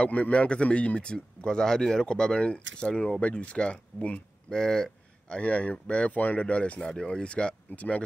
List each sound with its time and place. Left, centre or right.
0.0 s speech: left
4.5 s a sound: centre
5.4 s speech: left
7.7 s speech: left